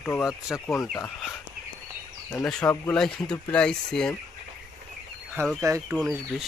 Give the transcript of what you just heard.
বাচ্চা কোনটা, মানে সবগুলাই কিন্তু প্রায় সেম, হালকা একটু 19-20।